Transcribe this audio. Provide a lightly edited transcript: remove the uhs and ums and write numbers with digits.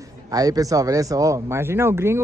Aí, pessoal, olha só, ó, imagina o gringo.